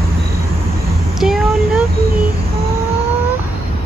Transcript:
They all love me. Aww.